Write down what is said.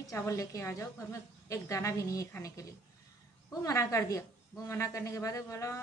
चावल लेके आ जाओ, घर में एक दाना भी नहीं है खाने के लिए। वो मना कर दिया। वो मना करने के बाद बोला।